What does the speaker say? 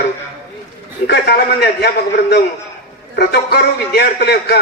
ఇంకా చాలా మంది అధ్యాపక బృందం, ప్రతి ఒక్కరూ విద్యార్థుల యొక్క.